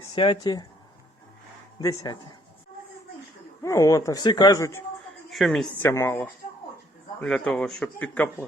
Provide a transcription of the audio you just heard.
Десяті. Десяті. Ну от, а всі кажуть, що місця мало для того, щоб під капот.